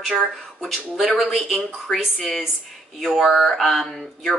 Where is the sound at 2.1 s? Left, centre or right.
Centre.